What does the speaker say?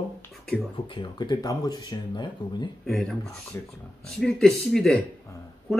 국회의원. 국회의원. 그때 남구 출신이었나요, 그분이? 네, 남구 출신. 그랬구나. 네. 11대 12대.